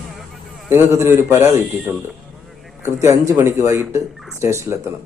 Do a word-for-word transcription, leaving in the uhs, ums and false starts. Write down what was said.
നിങ്ങൾക്കെതിരെ ഒരു പരാതി കിട്ടിയിട്ടുണ്ട്. കൃത്യം അഞ്ച് മണിക്ക് വൈകിട്ട് സ്റ്റേഷനിലെത്തണം.